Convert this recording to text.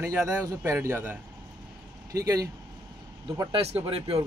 ज़्यादा है, उसमें पैरेट ज़्यादा है, ठीक है जी। दुपट्टा इसके ऊपर ये प्योर।